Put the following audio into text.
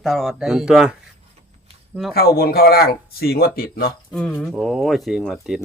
ตลอดได้ นั่นตัว เนาะ เข้าบนเข้าล่างสี่งวดติดเนาะ อืม โอ้ยจริงว่าติด